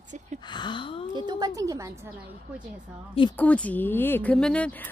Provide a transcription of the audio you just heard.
아. 이게 똑같은 게 많잖아. 잎꽂이해서. 잎꽂이. 그러면은.